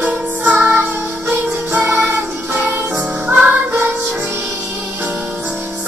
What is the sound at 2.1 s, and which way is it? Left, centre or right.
Music, right.